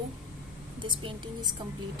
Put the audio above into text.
This painting is complete.